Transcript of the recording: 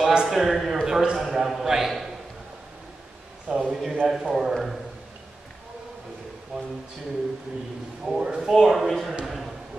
After your first unraveling. Right. So we do that for, what is it, 1, 2, 3, 4, 4 return.